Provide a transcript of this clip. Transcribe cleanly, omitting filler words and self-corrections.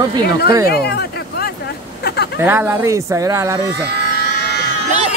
No creo. Otra cosa. Era la risa, era la risa.